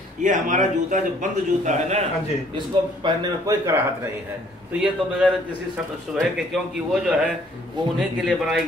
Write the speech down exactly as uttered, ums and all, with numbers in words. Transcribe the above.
ये हमारा जूता जो बंद जूता है ना, हाँ जी। इसको पहनने में कोई कराहत नहीं है। तो ये तो बगैर किसी सुबह के, क्योंकि वो जो है वो उन्हीं के लिए बनाई।